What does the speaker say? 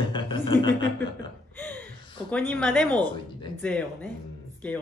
ここにまでもついにね。税をね、つけよ。